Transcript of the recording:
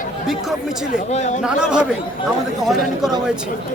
বিক্ষোভ মিছিলে নানাভাবে আমাদেরকে হয়রানি করা হয়েছে।